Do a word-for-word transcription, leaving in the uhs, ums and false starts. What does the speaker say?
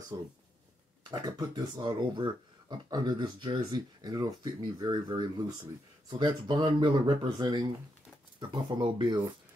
So I can put this on over up under this jersey and it'll fit me very, very loosely. So that's Von Miller representing the Buffalo Bills.